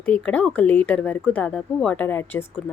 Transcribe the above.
ఇక్కడ 1 లీటర్ వరకు దాదాపు వాటర్ యాడ్ చేసుకున్నాను.